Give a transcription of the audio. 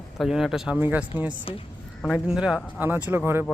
তাই জন্য একটা শামি গাছ নিয়ে এসেছি। অনেকদিন ধরে আনা ছিল ঘরে।